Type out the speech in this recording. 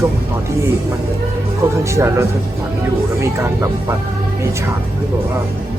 ช่วงตอนที่มันค่อนข้างเชียร์ระทึกขวัญอยู่ แล้วมีการแบบว่ามีฉากที่แบบว่า